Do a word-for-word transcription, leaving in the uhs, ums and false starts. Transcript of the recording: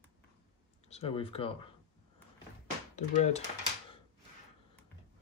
So we've got the red.